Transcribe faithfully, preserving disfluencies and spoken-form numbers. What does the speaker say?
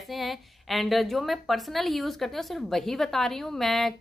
हैं। एंड जो मैं पर्सनल यूज़ करती हूँ सिर्फ वही बता रही हूँ मैं।